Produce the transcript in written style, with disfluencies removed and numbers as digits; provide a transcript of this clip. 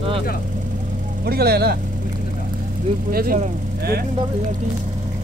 ഓടിക്കളയല്ലേ?